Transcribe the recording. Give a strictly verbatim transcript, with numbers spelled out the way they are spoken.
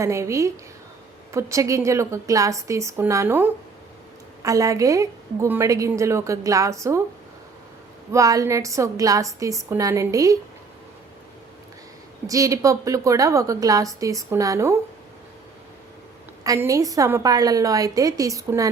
అనేవి పుచ్చగింజలు ఒక గ్లాస్ తీసుకున్నాను. అలాగే గుమ్మడి గింజలు ఒక గ్లాసు, వాల్నట్స్ ఒక గ్లాస్ తీసుకున్నానండి. జీడిపప్పులు కూడా ఒక గ్లాస్ తీసుకున్నాను. అన్నీ సమపాళల్లో అయితే తీసుకున్నాను.